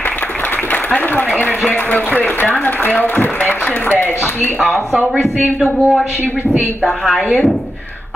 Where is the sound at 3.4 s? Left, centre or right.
Left.